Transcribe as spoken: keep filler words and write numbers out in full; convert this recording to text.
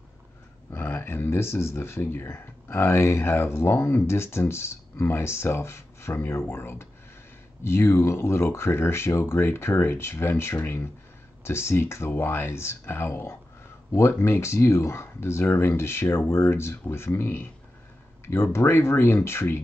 Uh, and this is the figure. I have long distanced myself from your world. You, little critter, show great courage venturing to seek the wise owl. What makes you deserving to share words with me? Your bravery intrigues.